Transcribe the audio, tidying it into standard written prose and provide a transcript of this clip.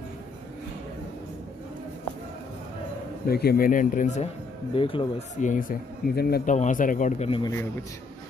देखिए main entrance है, देख लो बस यहीं से, मुझे नहीं लगता वहाँ से रिकॉर्ड करने मिलेगा कुछ।